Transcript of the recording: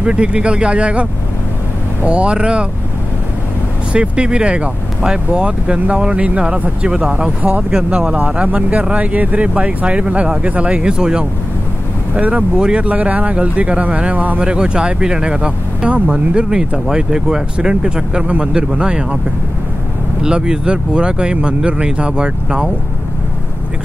भी ठीक निकल के आ जाएगा और सेफ्टी भी रहेगा। भाई बहुत गंदा वाला नींद आ रहा, सच्ची बता रहा हूँ, बहुत गंदा वाला आ रहा है। मन कर रहा है कि इधर बाइक साइड में लगा के चला यहीं सो जाऊँ। इतना बोरियत लग रहा है ना, गलती करा मैंने वहाँ मेरे को चाय पी लेने का था। यहाँ मंदिर नहीं था भाई, देखो एक्सीडेंट के चक्कर में मंदिर बना यहाँ पे, मतलब इधर पूरा कहीं मंदिर नहीं था, बट now.